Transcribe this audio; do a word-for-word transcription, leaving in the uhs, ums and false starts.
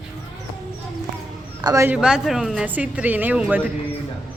આ બાજુ બાથરૂમ ને સીતરી ને એવું બધું.